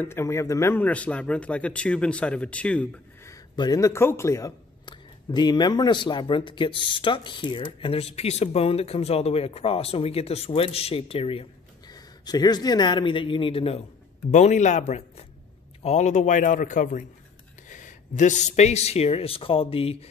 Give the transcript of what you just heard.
And we have the membranous labyrinth, like a tube inside of a tube. But in the cochlea, the membranous labyrinth gets stuck here, and there's a piece of bone that comes all the way across, and we get this wedge-shaped area. So here's the anatomy that you need to know. Bony labyrinth, all of the white outer covering. This space here is called the